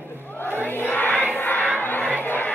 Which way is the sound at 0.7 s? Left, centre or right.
Left.